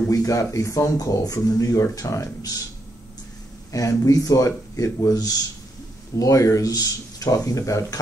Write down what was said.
We got a phone call from the New York Times, and we thought it was lawyers talking about.